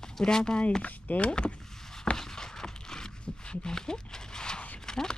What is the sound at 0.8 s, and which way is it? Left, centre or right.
Speech, left.